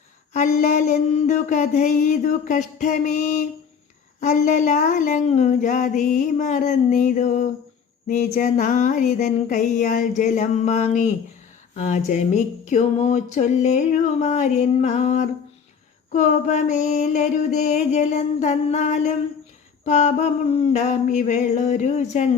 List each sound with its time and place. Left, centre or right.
0.3 s speech: left
11.7 s a sound: left
20.7 s speech: left